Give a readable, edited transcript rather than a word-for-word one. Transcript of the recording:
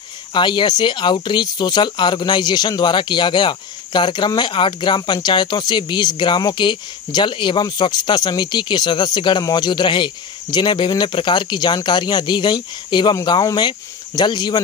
ISA outreach social organisation द्वारा किया गया। कार्यक्रम में 8 ग्राम पंचायतों से 20 ग्रामों के जल एवं स्वच्छता समिति के सदस्यगण मौजूद रहे, जिन्हें विभिन्न प्रकार की जानकारियां दी गईं एवं गांव में जल जीवन।